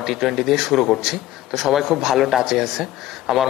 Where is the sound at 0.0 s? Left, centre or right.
Centre.